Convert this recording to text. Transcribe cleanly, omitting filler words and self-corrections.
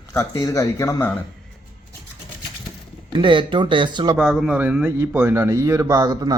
Cut ചെയ്ത് കഴിക്കണം എന്നാണ്. ഇതിന്റെ ഏറ്റവും ടേസ്റ്റുള്ള ഭാഗം എന്ന് പറയുന്നത് ഈ പോയിന്റാണ്. ഈ ഒരു ഭാഗത്ത്.